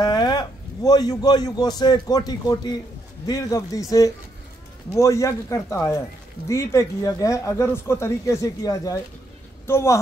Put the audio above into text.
है वो युगों युगों से, कोटि कोटि दीर्घ अवधि से वो यज्ञ करता आया है। दीप एक यज्ञ है, अगर उसको तरीके से किया जाए तो वहाँ।